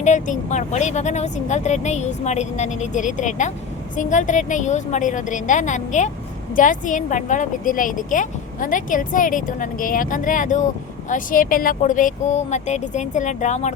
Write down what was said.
Think ಮಾಡ್ಕೊಳ್ಳಿ. ಇವಾಗ ನಾವು ಸಿಂಗಲ್ ಥ್ರೆಡ್ನ ಯೂಸ್ ಮಾಡಿದ್ದೀನಿ ನಾನಿಲ್ಲಿ. ಜರಿ ಥ್ರೆಡ್ನ, ಸಿಂಗಲ್ ಥ್ರೆಡ್ನ ಯೂಸ್ ಮಾಡಿರೋದ್ರಿಂದ ನನಗೆ ಜಾಸ್ತಿ ಏನು ಬಂಡವಾಳ ಬಿದ್ದಿಲ್ಲ ಇದಕ್ಕೆ. ಅಂದರೆ ಕೆಲಸ ಹಿಡೀತು ನನಗೆ. ಯಾಕಂದರೆ ಅದು ಶೇಪೆಲ್ಲ ಕೊಡಬೇಕು ಮತ್ತು ಡಿಸೈನ್ಸ್ ಎಲ್ಲ ಡ್ರಾ.